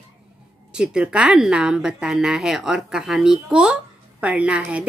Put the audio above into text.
चित्र का नाम बताना है और कहानी को पढ़ना है।